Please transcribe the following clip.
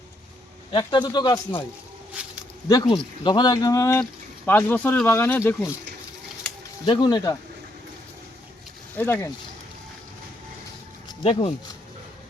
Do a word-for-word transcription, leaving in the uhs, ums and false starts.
একটা দুটো গাছ নয়। দেখুন দফাদার গ্রামের পাঁচ বছরের বাগানে দেখুন, দেখুন এটা, এই দেখেন, দেখুন।